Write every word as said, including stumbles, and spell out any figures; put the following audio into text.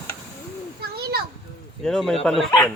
Isang ilog. Yan o, may palos dyan.